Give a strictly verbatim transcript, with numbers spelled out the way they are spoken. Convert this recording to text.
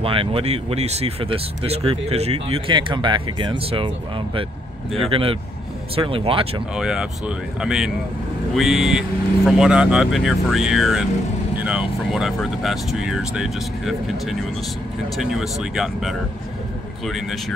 Line. What do you what do you see for this this group? Because you, you can't come back again. So, um, but Yeah. you're gonna certainly watch them. Oh yeah, absolutely. I mean, we from what I, I've been here for a year, and you know, from what I've heard the past two years, they just have continuously continuously gotten better, including this year.